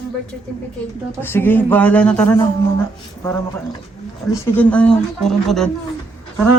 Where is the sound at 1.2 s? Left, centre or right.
Centre.